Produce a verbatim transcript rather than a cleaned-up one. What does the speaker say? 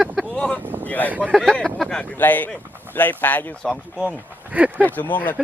โอ้ยหลายคนเด้บ่กล้าขึ้น ไล่ไล่ปลาอยู่สองชั่วโมงในชั่วโมงละ